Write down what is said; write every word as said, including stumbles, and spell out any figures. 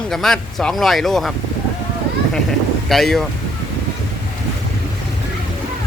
กับมาสองร้อยโลครับ ไกลอยู่